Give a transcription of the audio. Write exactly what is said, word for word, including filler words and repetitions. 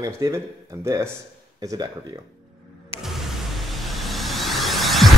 My name's David, and this is a deck review.